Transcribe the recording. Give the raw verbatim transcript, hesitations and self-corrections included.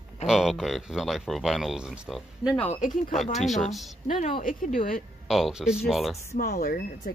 Um, Oh, okay. It's not like for vinyls and stuff. No, no, it can cut Like vinyl. T-shirts. No, no, it can do it. Oh, it's just It's just smaller. smaller. It's like.